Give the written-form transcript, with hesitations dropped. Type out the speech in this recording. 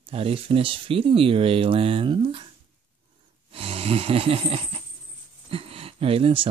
Daddy finished feeding you, Raelyn. Raelyn's